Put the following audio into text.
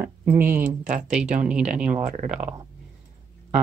Mean that they don't need any water at all.